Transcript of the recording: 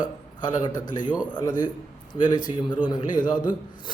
காலகட்டத்திலேயோ அல்லது வேலை செய்யும் நிறுவனங்களில் ஏதாவது.